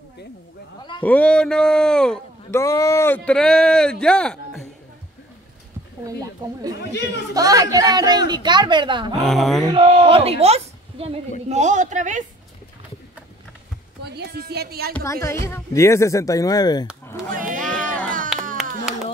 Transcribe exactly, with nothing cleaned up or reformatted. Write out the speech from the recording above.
Uno, dos, tres, ya. Todos se quieren reivindicar, ¿verdad? Ajá. ¿Y vos? Ya me reivindiqué. No, otra vez. Con diecisiete y algo. ¿Cuánto hizo? diez sesenta y nueve.